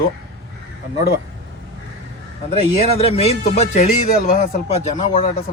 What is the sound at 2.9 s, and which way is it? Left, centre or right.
Speech, centre.